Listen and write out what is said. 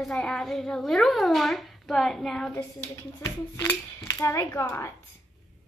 I added a little more, but now this is the consistency that I got.